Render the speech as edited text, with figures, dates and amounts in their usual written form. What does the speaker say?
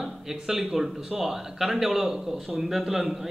XL equal to, so current எவ்வளோ? So இந்த இடத்துல.